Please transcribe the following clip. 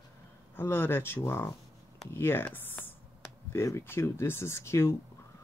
I love that, you all. Yes. Very cute. This is cute.